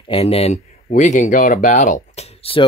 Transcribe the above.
And then we can go to battle. So.